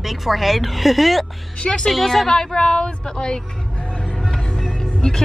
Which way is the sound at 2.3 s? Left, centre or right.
Centre.